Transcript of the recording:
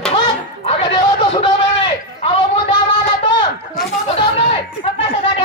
मग? अगं देवाचा सुद्धा मी. अहो मुद्दाम आला तो. मुद्दाम नाही. मग कशासाठी?